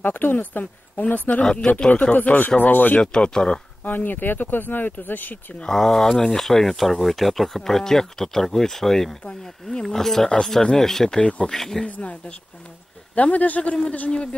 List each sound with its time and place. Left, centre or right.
0.0 s speech: left
1.4 s speech: centre
2.2 s speech: left
3.0 s speech: left
3.8 s speech: left
5.7 s speech: centre
11.1 s speech: left
11.4 s speech: centre
11.8 s speech: left